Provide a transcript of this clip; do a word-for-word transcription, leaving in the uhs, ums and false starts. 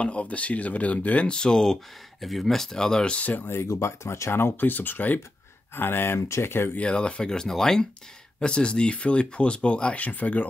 Of the series of videos I'm doing, so if you've missed the others, certainly go back to my channel, please subscribe and um, check out yeah, the other figures in the line. This is the fully posable action figure.